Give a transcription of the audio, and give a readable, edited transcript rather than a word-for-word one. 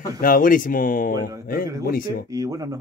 No, buenísimo. Bueno, espero que les buenísimo. guste y bueno, nos